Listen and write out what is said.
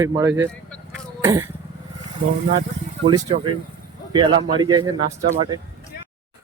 મળે છે. ભવનાથ પોલીસ ચોકી પહેલાં મળી જાય છે નાસ્તા માટે.